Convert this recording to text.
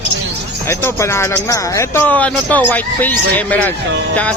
Ito, panalang na. Ito, ano to, white face, emerald. Tsaka